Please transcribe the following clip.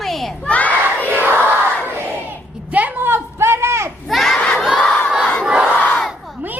Ми! Патріоти! Йдемо вперед! За Ми